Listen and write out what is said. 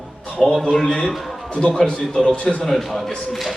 더 널리 구독할 수 있도록 최선을 다하겠습니다.